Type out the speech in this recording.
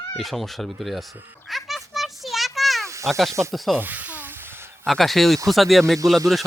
এই সমস্যার ভিতরে আছে। আকাশ পারতেছ? আকাশে ওই খোঁচা দিয়ে মেঘগুলা দূরে।